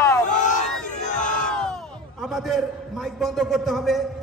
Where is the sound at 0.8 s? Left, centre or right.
Left.